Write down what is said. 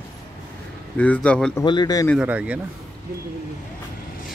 This is the Holiday Inn इधर आ गया ना। बिल्कुल बिल्कुल।